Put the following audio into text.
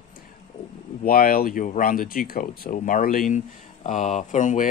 while you run the G-code. So Marlin firmware.